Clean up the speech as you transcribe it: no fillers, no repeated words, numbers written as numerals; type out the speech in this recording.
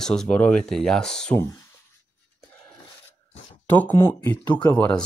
Со зборовите „Јас сум“. Токму и тука во